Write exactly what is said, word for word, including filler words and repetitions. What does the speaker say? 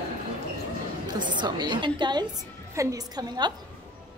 This is so me. And guys, Fendi is coming up.